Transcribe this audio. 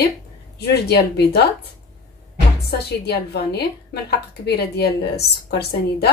جوج ديال البيضات، واحد sachet ديال ال vanille، ملعقة كبيرة ديال السكر سنيده.